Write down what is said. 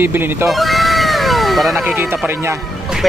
Bibili nito para nakikita pa rin niya.